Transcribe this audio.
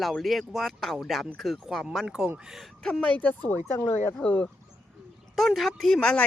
เราเรียกว่าเต่าดำคือความมั่นคงทำไมจะสวยจังเลยอะเธอ ต้นทับทิมอะไร